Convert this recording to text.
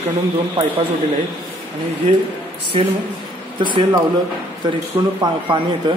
इकडून दोन पाईपा जोडलेल्या आहेत आणि हे सेल, तर सेल लावलं तर इकडून पाणी येतं.